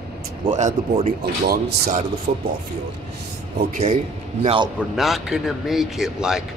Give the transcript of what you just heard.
We'll add the boarding along the side of the football field. Okay, now we're not gonna make it like